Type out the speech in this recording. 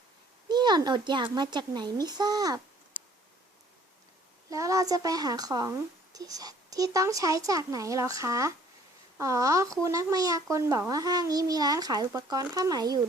นี่หล่อนอดอยากมาจากไหนไม่ทราบ แล้วเราจะไปหาของที่ต้องใช้จากไหนเหรอคะ อ๋อ ครูนักมายากลบอกว่าห้างนี้มีร้านขายอุปกรณ์ผ้าไหมอยู่